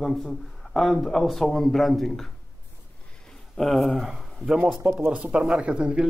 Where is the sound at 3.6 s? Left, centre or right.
Centre.